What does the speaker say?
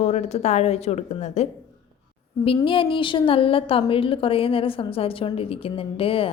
ചോറെടുത്ത് താഴെ വെച്ച് കൊടുക്കുന്നത്. ബിന്നി അനീഷും നല്ല തമിഴിൽ കുറേ നേരം സംസാരിച്ചുകൊണ്ടിരിക്കുന്നുണ്ട്.